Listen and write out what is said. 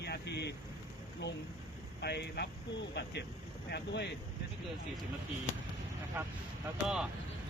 ERT ลงไปรับผู้บาดเจ็บนะครับด้วยไม่เกิน 40 นาทีนะครับ แล้วก็